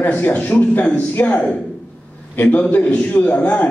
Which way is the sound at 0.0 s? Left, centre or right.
Left.